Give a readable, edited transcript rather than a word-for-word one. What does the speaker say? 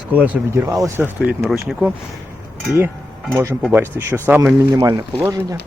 Колесо відірвалося, стоїть на ручнику, і можемо побачити, що саме мінімальне положення.